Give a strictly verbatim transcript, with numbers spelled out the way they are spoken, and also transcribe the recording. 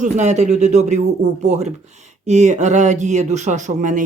Знаєте, люди добрі, у, у погріб, і радіє душа, що в мене.